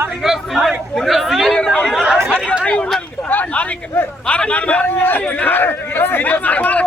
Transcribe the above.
നിങ്ങളെ സീനിയർ.